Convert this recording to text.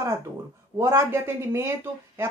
Varadouro. O horário de atendimento é a